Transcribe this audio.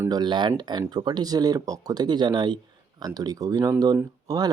Land and property সেলের পক্ষ থেকে জানাই আন্তরিক অভিনন্দন ও ভালো।